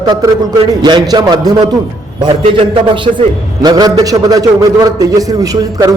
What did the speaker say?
दत्तात्रय कुलकर्णी यांच्या माध्यमातून भारतीय जनता पक्षाचे नगराध्यक्षपदाचे उमेदवार तेजश्री विश्वजित.